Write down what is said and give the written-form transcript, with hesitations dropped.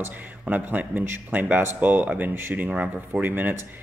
When I've been playing basketball, I've been shooting around for 40 minutes.